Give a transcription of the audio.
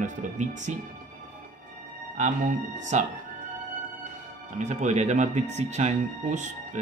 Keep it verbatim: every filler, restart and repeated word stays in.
Nuestro Dixie Amon Sal. También se podría llamar Dixie Chain Us.